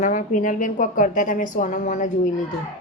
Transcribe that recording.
પિનલબેન કોક કરતા તમે સોના મોના જોઈ લીધું.